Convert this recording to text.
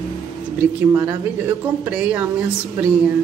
Esse brinquinho maravilhoso. Eu comprei a minha sobrinha.